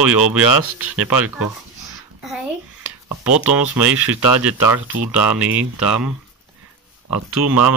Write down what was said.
Objazd, nepaľko? Hej. A potom sme išli tade tak, tu daný, tam. A tu máme.